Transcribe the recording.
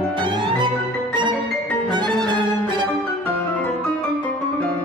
(no speech)